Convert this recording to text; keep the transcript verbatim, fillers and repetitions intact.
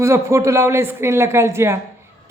तुझा फोटो लावलाय स्क्रीनला कालच्या.